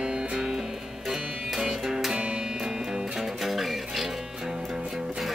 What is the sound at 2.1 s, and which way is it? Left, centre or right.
Music, right.